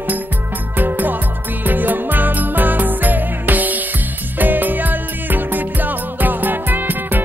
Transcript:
What will your mama say? Stay a little bit longer.